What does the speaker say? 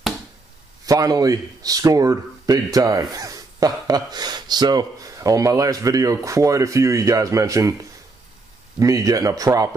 Finally scored big time. So, on my last video, quite a few of you guys mentioned me getting a proper